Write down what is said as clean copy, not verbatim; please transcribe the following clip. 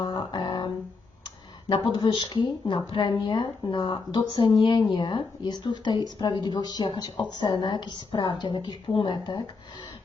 Na podwyżki, na premię, na docenienie. Jest tu w tej sprawiedliwości jakaś ocena, jakiś sprawdzian, jakiś półmetek.